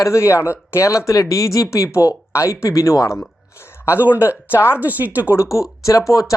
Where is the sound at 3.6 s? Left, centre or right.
Left.